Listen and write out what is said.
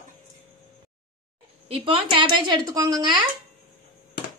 இப்போ கேபேஜ் எடுத்துக்கோங்க.